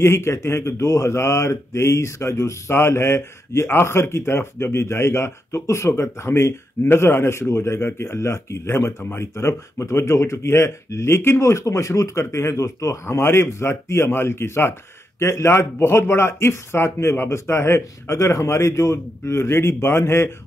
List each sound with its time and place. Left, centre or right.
0.0 s speech: left